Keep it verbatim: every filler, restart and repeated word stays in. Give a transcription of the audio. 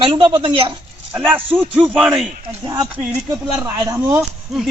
લૂંટો પતંગ યાર. અલ્યા, શું થયું પાણી? અલ્યા, પેલી કે પેલા રાયડામાં.